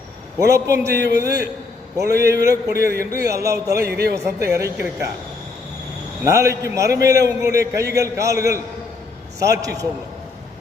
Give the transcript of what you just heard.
குழப்பம் செய்வது கொலையை விட கொடியது என்று அல்லாஹ் தஆலா இறைவசனத்தை இறக்கியிருக்கார். நாளைக்கு மறுமையில உங்களுடைய கைகள் கால்கள் சாட்சி சொல்லும்.